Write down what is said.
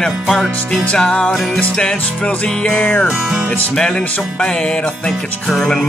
The fart stinks out and the stench fills the air. It's smelling so bad, I think it's curling.